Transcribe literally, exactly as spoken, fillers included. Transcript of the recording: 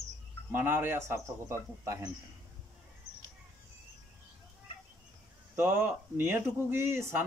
ᱢᱟᱱᱟᱣ ᱨᱮᱭᱟᱜ ᱥᱟᱨᱛᱷᱚᱠᱚᱛᱟ ᱫᱚ ᱛᱟᱦᱮᱱ ᱠᱟᱱᱟ᱾ ᱛᱚ ᱱᱤᱭᱟᱹ ᱴᱩᱠᱩ ᱜᱮ।